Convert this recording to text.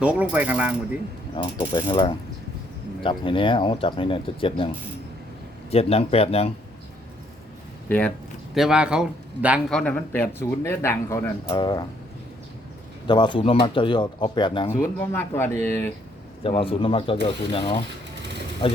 ตกลงไปข้างล่างหมดดิ เอาตกไปข้างล่าง จับให้แน่เอาจับให้แน่จะเจ็ดหยังเจ็ดหยังแปดหยัง แปดแต่ว่าเขาดังเขาน่ะมัน80เนี่ยดังเขานั่น เออแต่ว่าศูนย์บ่มักเจ้าจะเอาแปดหยัง ศูนย์บ่มากกว่าเด แต่ว่าศูนย์บ่มักเจ้าจะเอาศูนย์หยังเอา